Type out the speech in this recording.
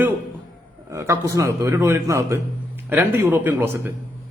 ഒരു കക്കൂസിനകത്ത്, ഒരു ടോയ്ലറ്റിനകത്ത് 2 European closet.